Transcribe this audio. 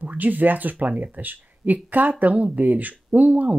Por diversos planetas, e cada um deles, um a